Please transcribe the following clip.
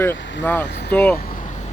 На 100.